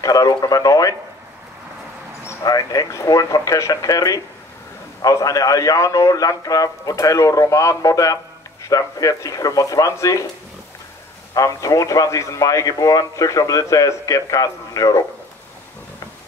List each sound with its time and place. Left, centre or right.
0.0 s speech: left
2.4 s speech: left
11.3 s speech: left